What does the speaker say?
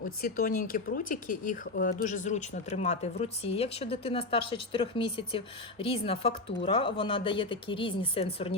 Оці тоненькі прутики, їх дуже зручно тримати в руці, якщо дитина старше 4 місяців. Різна фактура, вона дає такі різні сенсорні.